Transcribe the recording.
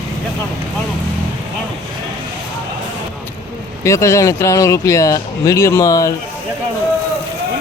91 92 93. 1093 રૂપિયા મીડિયમ માલ. 91.